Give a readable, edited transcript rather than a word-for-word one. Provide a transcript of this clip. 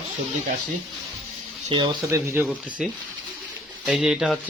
সর্দি কাশি, সেই অবস্থাতে ভিডিও করতেছি। এই যে এটা হচ্ছে।